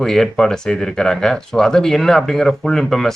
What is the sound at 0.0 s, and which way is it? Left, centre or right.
Speech, centre.